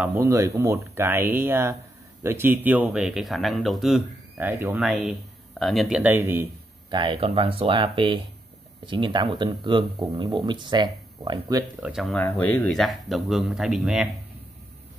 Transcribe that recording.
Mỗi người có một cái chi tiêu về cái khả năng đầu tư. Đấy, thì hôm nay nhân tiện đây thì cài con vang số AP 9008 của Tân Cương cùng với bộ mixer của anh Quyết ở trong Huế gửi ra, đồng hương với Thái Bình với em.